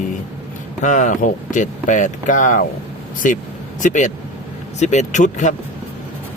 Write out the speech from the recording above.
5 6 7 8 9 10 11 11 ชุดครับ